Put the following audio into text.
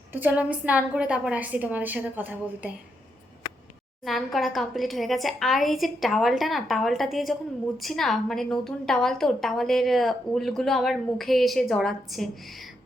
তো চলো আমি স্নান করে তারপর আসছি তোমাদের সাথে কথা বলতে। স্নান করা কমপ্লিট হয়ে গেছে। আর এই যে টাওয়ালটা না, টাওয়ালটা দিয়ে যখন মুছছি না, মানে নতুন টাওয়াল তো, টাওয়ালের উলগুলো আমার মুখে এসে জড়াচ্ছে।